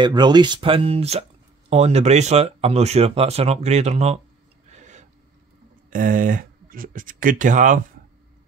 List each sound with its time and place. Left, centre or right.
0.0 s speech: centre
4.6 s filing: right
5.9 s speech: right